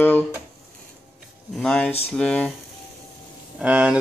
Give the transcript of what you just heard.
Nicely, and